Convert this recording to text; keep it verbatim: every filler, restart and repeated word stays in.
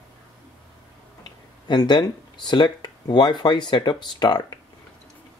and then select Wi-Fi setup start.